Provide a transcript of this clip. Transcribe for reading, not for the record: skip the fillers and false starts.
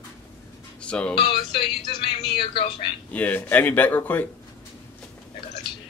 So. Oh, so you just made me your girlfriend. Yeah, add me back real quick. I got you.